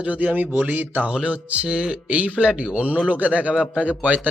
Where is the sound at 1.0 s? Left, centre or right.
Right.